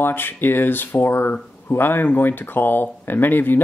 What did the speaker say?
Watch is for who I am going to call, and many of you